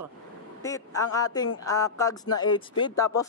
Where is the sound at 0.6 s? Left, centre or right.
Centre.